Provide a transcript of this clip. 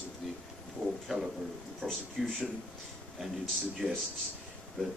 Of the poor caliber of the prosecution, and it suggests that